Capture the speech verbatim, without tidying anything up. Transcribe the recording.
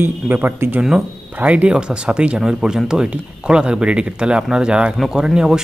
ব্যাপারটির জন্য ফ্রাইডে অর্থাৎ সাতই জানুয়ারি পর্যন্ত এটি খোলা থাকবে ডেডিকেট। তাহলে আপনারা যারা এখনও করেননি অবশ্যই।